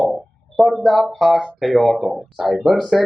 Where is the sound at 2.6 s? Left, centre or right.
Centre.